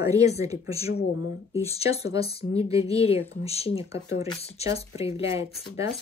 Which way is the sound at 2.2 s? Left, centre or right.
Left.